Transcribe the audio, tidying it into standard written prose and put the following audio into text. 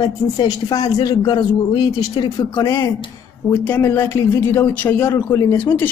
ما تنساش تفعل زر الجرس وتشترك في القناة وتعمل لايك للفيديو ده وتشيره لكل الناس. وانت.